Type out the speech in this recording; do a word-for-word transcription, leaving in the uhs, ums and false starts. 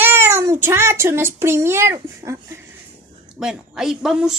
Muchachos, me exprimieron. Bueno, ahí vamos.